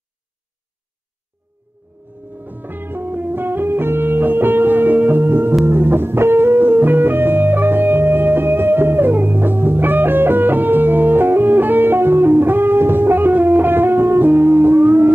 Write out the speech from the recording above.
(no speech)